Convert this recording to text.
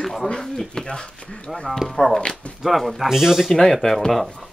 ドラゴンダッシュ。右の敵何やったんやろうな。